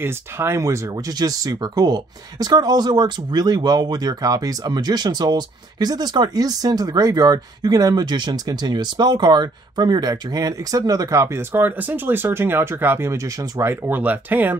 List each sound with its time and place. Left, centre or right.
0.0 s speech: right
13.7 s speech: right